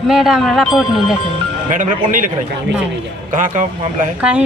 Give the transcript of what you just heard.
Madam report नहीं लिख रही। मैडम रिपोर्ट नहीं लिख रही? नहीं। कहाँ का मामला है? कहीं।